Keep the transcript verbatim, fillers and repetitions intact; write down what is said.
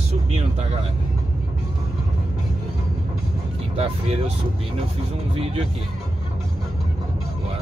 Subindo, tá, galera? Quinta-feira eu subindo, eu fiz um vídeo aqui. Agora.